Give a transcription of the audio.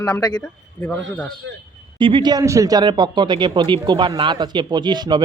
নামটা কি? দিবাংশু দাস। TV10 শিলচরের পক্ষ থেকে প্রদীপ কুমার নাথ আজকে 25 নভেম্বর।